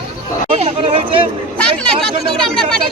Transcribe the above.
হত্যা করা হয়েছে। থাক না, যতদূর আমরা পারি।